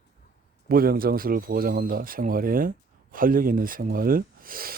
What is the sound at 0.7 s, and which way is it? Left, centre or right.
Speech, right.